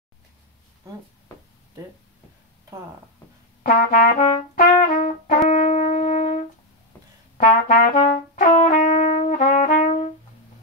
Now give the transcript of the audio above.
1, 2, 3.